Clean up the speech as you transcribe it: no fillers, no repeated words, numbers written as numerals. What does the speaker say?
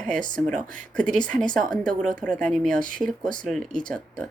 하였으므로 그들이 산에서 언덕으로 돌아다니며 쉴 곳을 잊었도다.